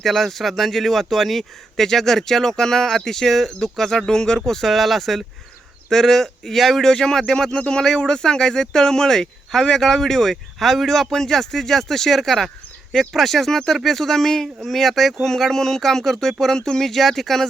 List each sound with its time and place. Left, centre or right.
0.0 s speech: centre
6.8 s speech: centre